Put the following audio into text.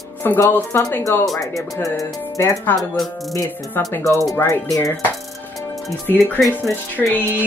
Some gold, something gold right there, because that's probably what's missing. Something gold right there. You see the Christmas tree.